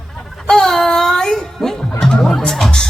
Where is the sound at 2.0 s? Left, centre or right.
Centre.